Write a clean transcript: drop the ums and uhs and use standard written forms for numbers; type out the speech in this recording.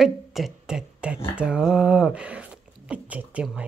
Da, da, da, da.